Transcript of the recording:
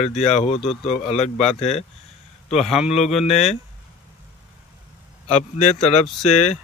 दिया हो तो अलग बात है। तो हम लोगों ने अपने तरफ से।